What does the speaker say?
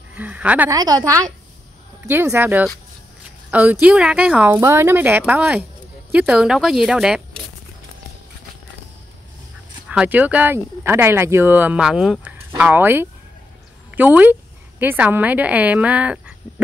Hỏi bà Thái coi Thái. Chiếu làm sao được? Ừ, chiếu ra cái hồ bơi nó mới đẹp Bảo ơi. Chứ tường đâu có gì đâu đẹp. Hồi trước á, ở đây là dừa, mận, ổi, chuối. Cái xong mấy đứa em á.